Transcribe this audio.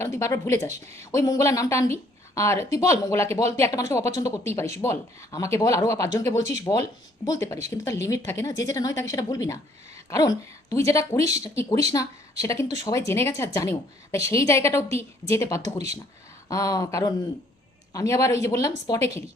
কারণ তুই বারবার ভুলে যাস। ওই মঙ্গলার নামটা আনবি, আর তুই বল মঙ্গলাকে বল, তুই একটা মানুষকে অপছন্দ করতেই পারিস, বল, আমাকে বল, আরও পাঁচজনকে বলছিস বল, বলতে পারিস, কিন্তু তার লিমিট থাকে না। যে যেটা নয় তাকে সেটা বলবি না। কারণ তুই যেটা করিস কি করিস না সেটা কিন্তু সবাই জেনে গেছে আর জানেও। তাই সেই জায়গাটা অবধি যেতে বাধ্য করিস না। কারণ আমি আবার ওই যে বললাম স্পটে খেলি।